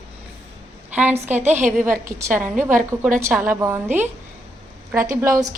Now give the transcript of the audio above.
హ్యాండ్స్కి అయితే heavy work ఇచ్చారండి. వర్క్ కూడా చాలా బాగుంది. ప్రతి బ్లౌజ్కి.